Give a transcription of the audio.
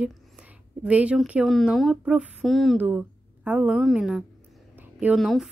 Vejam que eu não aprofundo a lâmina, eu não